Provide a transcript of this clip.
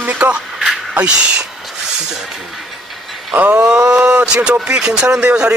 입니까? 아이씨. 진짜 약해요. 지금 저 B 괜찮은데요, 자리.